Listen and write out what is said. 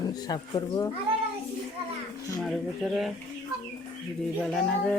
সাফ করব। আমার ভিতরে যদি ভালো লাগে।